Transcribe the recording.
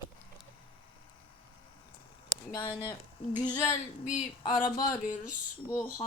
Yani güzel bir araba arıyoruz. Bu.